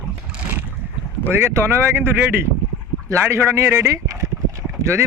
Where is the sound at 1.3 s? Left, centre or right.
Right.